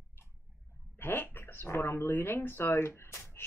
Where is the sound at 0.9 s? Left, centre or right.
Left.